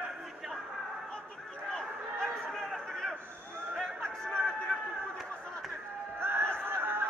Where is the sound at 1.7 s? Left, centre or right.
Centre.